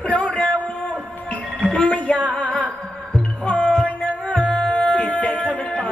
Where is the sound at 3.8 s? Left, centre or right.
Left.